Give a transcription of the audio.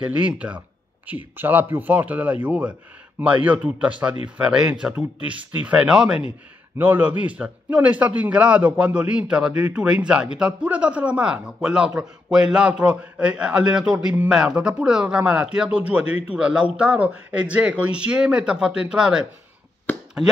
Che l'Inter, sì, sarà più forte della Juve, ma io tutta sta differenza, tutti sti fenomeni, non l'ho vista. Non è stato in grado quando l'Inter, addirittura Inzaghi, ti ha pure dato la mano, quell'altro allenatore di merda, ti ha pure dato la mano, ha tirato giù addirittura Lautaro e Dzeko insieme, ti ha fatto entrare gli